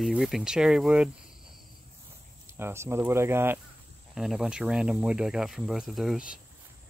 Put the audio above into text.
The weeping cherry wood, some other wood I got, and then a bunch of random wood I got from both of those.